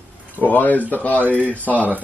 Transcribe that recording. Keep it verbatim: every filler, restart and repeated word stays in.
وهاي أصدقائي صارت.